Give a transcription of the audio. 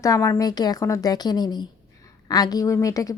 তো আমার মেয়েকে এখনও দেখেনি নি। আগে ওই মেয়েটাকে।